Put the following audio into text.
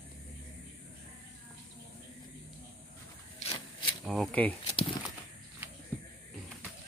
Okay.